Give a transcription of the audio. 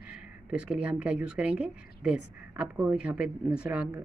तो इसके लिए हम क्या यूज़ करेंगे? दिस. आपको यहाँ पे नज़र।